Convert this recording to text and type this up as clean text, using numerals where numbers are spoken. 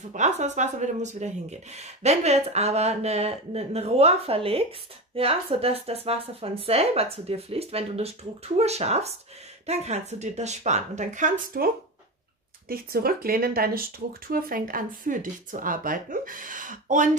Verbrauchst du das Wasser wieder, musst wieder hingehen. Wenn du jetzt aber ein Rohr verlegst, ja, sodass das Wasser von selber zu dir fließt, wenn du eine Struktur schaffst, dann kannst du dir das sparen. Und dann kannst du dich zurücklehnen, deine Struktur fängt an, für dich zu arbeiten. Und